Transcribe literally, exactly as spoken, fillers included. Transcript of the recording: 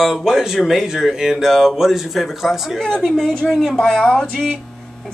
Uh, what is your major and uh, what is your favorite class here? I'm going to be majoring in biology.